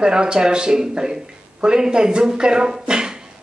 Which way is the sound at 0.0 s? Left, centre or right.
Right.